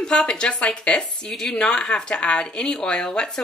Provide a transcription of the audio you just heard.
Pop it just like this. You do not have to add any oil whatsoever.